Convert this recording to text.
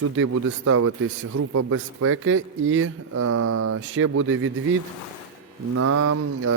Сюди буде ставитись група безпеки і ще буде відвід на